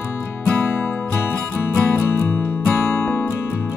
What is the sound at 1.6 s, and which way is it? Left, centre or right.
Music, left.